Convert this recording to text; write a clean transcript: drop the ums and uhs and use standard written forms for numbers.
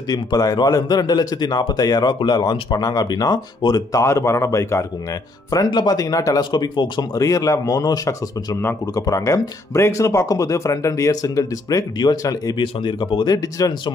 2,30,000 ரூபாயிலிருந்து 2,45,000 ரூபாய்க்குள்ள லான்ச் பண்ணாங்க அப்படின்னா ஒரு தாறுமாறான பைக்காக இருக்குங்க. ஃப்ரண்ட்ல பார்த்தீங்கன்னா டெலஸ்கோபிக் ஃபோக்ஸும் ரியர்ல மோனோஷாக் சஸ்பென்ஷனும் தான் கொடுக்க போறாங்க. பிரேக்ஸ்னு பார்க்கும்போது front and rear single disc brake, dual channel ABS வந்து இருக்க போகுது. டிஜிட்டல்.